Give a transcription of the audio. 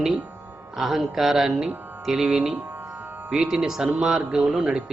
అహంకారాన్ని, తెలివిని వీటిని సన్మార్గంలో నడిపి.